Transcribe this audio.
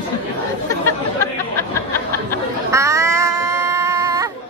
Ah!